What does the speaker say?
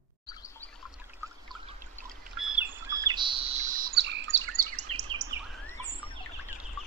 (no speech)